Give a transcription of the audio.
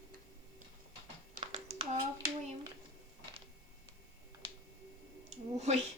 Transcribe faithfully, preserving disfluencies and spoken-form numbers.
Пакуем. Ой.